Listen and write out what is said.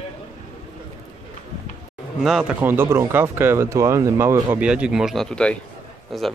Na taką dobrą kawkę, ewentualny mały obiadzik można tutaj.